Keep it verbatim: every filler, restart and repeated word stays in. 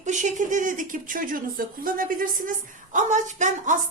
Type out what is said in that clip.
Bu şekilde de dikip çocuğunuza kullanabilirsiniz. Amaç ben